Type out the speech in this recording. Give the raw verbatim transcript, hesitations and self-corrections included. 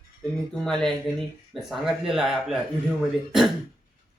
तर मी तुम्हाला आहे की नाही मी सांगितलेलं आहे आपल्या व्हिडिओमध्ये.